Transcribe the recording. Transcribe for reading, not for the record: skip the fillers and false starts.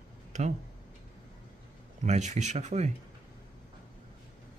Então, o mais difícil já foi.